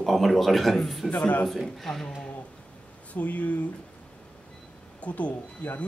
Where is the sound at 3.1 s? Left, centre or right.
Left.